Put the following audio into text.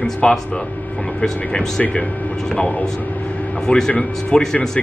Faster from the person who came second, which was Noah Ohlsen. Now 47 seconds.